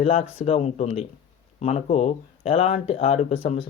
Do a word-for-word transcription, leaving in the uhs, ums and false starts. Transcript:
రిలాక్స్గా ఉంటుంది. మనకు ఎలాంటి ఆరోగ్య సమస్యలు.